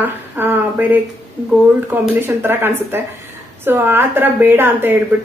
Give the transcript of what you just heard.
ಬೇರೆ gold combination ತರ ಕಾಣಿಸುತ್ತೆ. ಸೊ ಆ ತರ ಬೇಡ ಅಂತ ಹೇಳ್ಬಿಟ್ಟು.